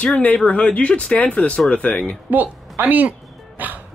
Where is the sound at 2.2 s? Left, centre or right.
Right.